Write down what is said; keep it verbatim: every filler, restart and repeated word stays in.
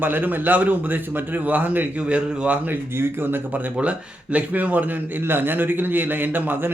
പലരും എല്ലാവരും ഉപദേശിച്ചു, മറ്റൊരു വിവാഹം കഴിക്കൂ, വേറൊരു വിവാഹം കഴിച്ച് ജീവിക്കൂ എന്നൊക്കെ പറഞ്ഞപ്പോൾ ലക്ഷ്മിയമ്മ പറഞ്ഞു, ഇല്ല, ഞാൻ ഒരിക്കലും ചെയ്യില്ല, എന്റെ മകൻ.